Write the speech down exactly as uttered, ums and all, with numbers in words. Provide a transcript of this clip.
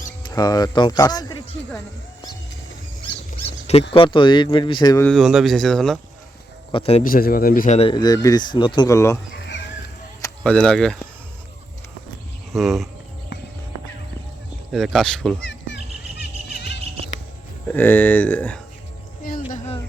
হ্যাঁ, তখন কাজ ঠিক হয় না। ঠিক কর তো, ইট মিট বিছাই হুন্দা বিছাইছে না, কথা নেই বিছাইছে, কথা নেই বিছাই নাই। যে ব্রিজ নতুন করলো কদিন আগে। হুম, এই যে কাশফুল, এই যে। দেখো।